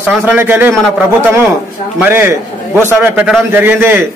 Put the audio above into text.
సంవత్సరాలకి వెళ్ళి మన ప్రభుత్వము మరి భూ సర్వే పెట్టడం జరిగింది.